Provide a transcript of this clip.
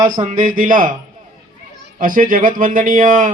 संदेश दिला असे जगतवंदनीय.